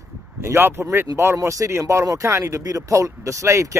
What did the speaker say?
And y'all permitting Baltimore City and Baltimore County to be the slave